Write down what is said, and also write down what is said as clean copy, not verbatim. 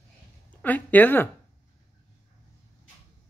हेर न।